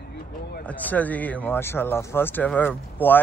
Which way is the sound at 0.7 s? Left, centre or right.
Centre.